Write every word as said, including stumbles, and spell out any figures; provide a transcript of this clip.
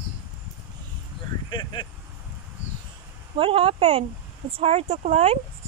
What happened? It's hard to climb?